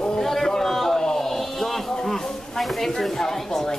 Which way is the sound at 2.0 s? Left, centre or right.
Centre.